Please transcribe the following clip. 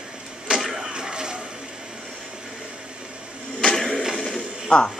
Ah.